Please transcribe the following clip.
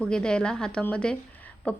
फुगे द्यायला हातामध्ये.